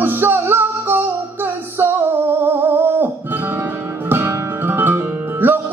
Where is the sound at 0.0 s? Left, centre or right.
Right.